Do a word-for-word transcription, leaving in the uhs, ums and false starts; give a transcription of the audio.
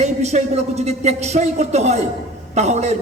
এই বিষয়গুলোকে যদি টেকসই করতে হয়, তাহলে।